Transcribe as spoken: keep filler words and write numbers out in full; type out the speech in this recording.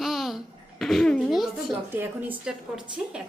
হ্যাঁ, ব্লগটি এখন স্টার্ট করছি।